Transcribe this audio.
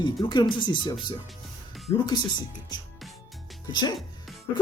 이렇게 쓸 수 있어요, 없어요? 이렇게 쓸 수 있겠죠. 그치? 그렇게.